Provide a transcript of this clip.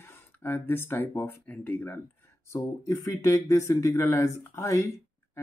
This type of integral. So if we take this integral as I,